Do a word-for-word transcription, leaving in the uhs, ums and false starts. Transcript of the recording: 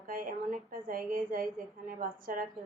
এমন একটা জায়গায় যাই যেখানে বাচ্চারা।